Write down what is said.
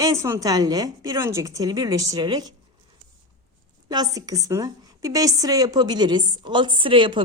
En son telle bir önceki teli birleştirerek lastik kısmını bir 5 sıra yapabiliriz. 6 sıra yapabiliriz.